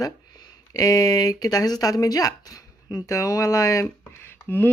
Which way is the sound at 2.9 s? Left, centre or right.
Left.